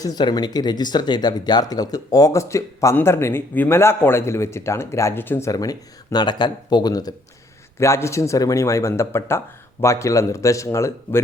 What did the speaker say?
സെറമണിക്ക് register ചെയ്ത വിദ്യാർത്ഥികൾക്ക് August 12-ന് Vimala കോളേജിൽ വെച്ചിട്ടാണ് ഗ്രാജുവേഷൻ സെറമണി നടക്കാൻ പോകുന്നത്. ഗ്രാജുവേഷൻ സെറമണിയുമായി ബന്ധപ്പെട്ട ബാക്കിയുള്ള നിർദ്ദേശങ്ങൾ വരും.